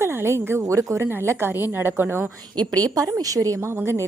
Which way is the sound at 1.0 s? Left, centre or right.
Right.